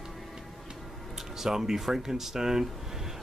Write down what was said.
Zombie Frankenstein.